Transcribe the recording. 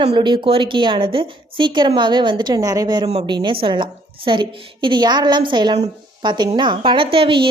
நம்மளுடைய கோரிக்கையானது சீக்கிரமாகவே வந்துட்டு நிறைவேறும் அப்படின்னே சொல்லலாம். சரி, இது யாரெல்லாம் செய்யலாம்னு பார்த்தீங்கன்னா, பண தேவை.